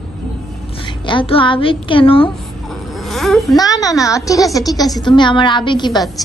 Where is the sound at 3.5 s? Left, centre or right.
Centre.